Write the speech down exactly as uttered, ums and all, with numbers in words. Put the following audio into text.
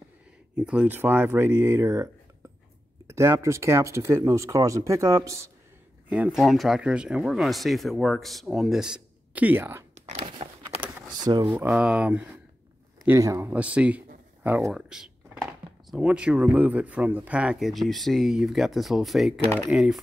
Includes five radiator adapters, caps to fit most cars and pickups and farm tractors. And we're gonna see if it works on this Kia. So um, anyhow, let's see how it works. So once you remove it from the package, you see you've got this little fake uh, antifreeze.